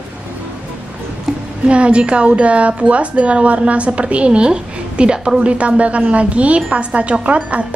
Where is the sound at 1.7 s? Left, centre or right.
Right.